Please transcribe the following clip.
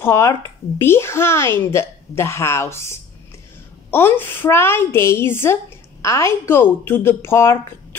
Park behind the house. On Fridays, I go to the park.